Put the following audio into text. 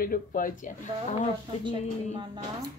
Բա, որ ասում չեք իմանա։